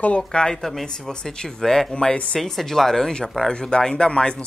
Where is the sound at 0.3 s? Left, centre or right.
Left.